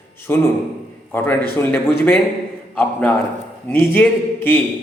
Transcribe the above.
শুনুন, ঘটনাটি শুনলে বুঝবেন আপনার নিজের কে।